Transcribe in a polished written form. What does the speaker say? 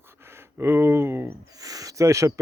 В цей ще.